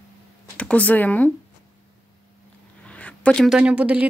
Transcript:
Таку зиму. Потім, доню, буде літо.